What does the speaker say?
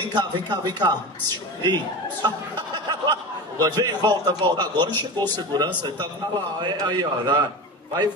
Vem cá, vem cá, vem cá. Ei. Vem, volta, volta. Agora chegou o segurança, ele tá Olha lá, aí, ó. Vai.